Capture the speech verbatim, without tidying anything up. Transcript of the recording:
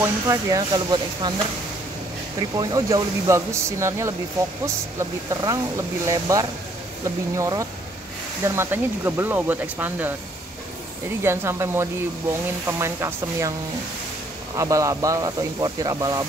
Lima ya kalau buat Xpander. tiga titik nol jauh lebih bagus, sinarnya lebih fokus, lebih terang, lebih lebar, lebih nyorot, dan matanya juga below buat Xpander. Jadi jangan sampai mau dibohongin pemain custom yang abal-abal atau importir abal-abal.